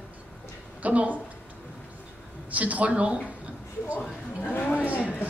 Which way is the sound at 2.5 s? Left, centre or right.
Right.